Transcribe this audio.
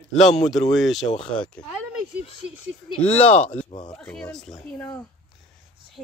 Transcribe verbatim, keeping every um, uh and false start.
لا مو درويشه واخا هكاك. أنا ما يجيب شي شي سليع. لا تبارك الله. أخيرا. صلاح. مسكينه.